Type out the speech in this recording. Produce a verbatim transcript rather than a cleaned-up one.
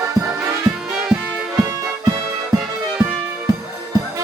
(no speech)